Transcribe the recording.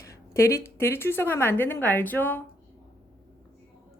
대리 출석하면 안 되는 거 알죠?